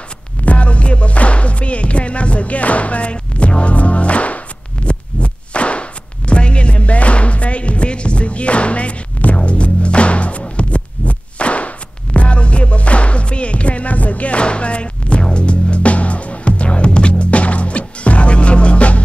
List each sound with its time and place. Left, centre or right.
0.5 s music: left